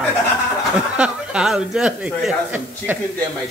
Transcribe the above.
I'm telling you. So I have some chicken there, my.